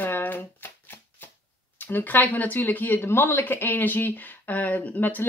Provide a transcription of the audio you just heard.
Nu krijgen we natuurlijk hier de mannelijke energie met de